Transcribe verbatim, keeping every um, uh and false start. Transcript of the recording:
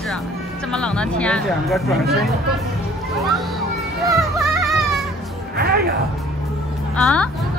是这么冷的天。两个转身。哎呀！啊？